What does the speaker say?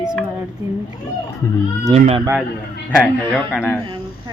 મારે અડધી મૂકી. એમાં બાજુ રોકાણ આવે.